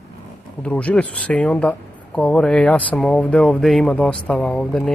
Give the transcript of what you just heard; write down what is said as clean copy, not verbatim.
Udružili su se i onda govore: "E, ja sam ovde, ovde ima dostava, ovde nema."